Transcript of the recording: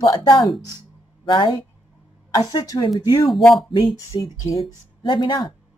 But I don't, right? I said to him, if you want me to see the kids, let me know.